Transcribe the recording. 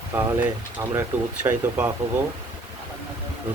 তাহলে আমরা একটু উৎসাহিত হব।